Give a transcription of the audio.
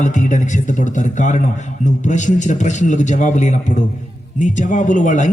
తీయడానికి సిద్ధపడతారు. కారణం, నువ్వు ప్రశ్నించిన ప్రశ్నలకు జవాబు లేనప్పుడు నీ జవాబులు వాళ్ళు.